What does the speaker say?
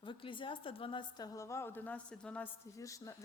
В Еклезіаста 12 глава, 11-12 вірш.